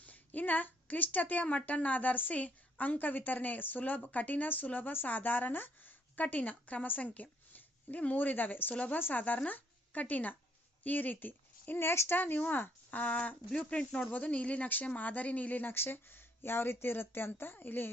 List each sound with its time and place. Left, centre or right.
0.0 s a woman's voice: left
8.7 s speech: left
9.0 s a woman's voice: left
11.8 s a woman's voice: left
15.7 s speech: left